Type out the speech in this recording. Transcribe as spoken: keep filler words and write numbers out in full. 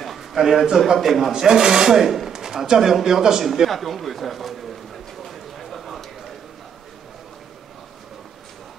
家己来做决定吼，是爱经过啊，遮隆重，遮慎重。